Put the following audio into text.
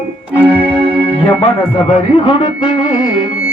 என் மனச பறி கொடுத்து.